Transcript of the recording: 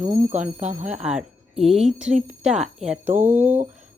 Room confirm হয়। আর এই ট্রিপটা এত